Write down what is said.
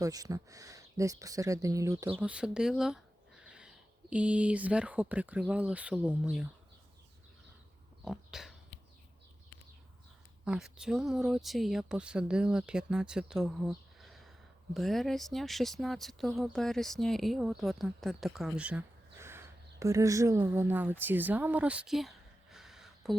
Точно, десь посередині лютого садила і зверху прикривала соломою. От. А в цьому році я посадила 15 березня, 16 березня, і от вона така вже. Пережила вона оці заморозки.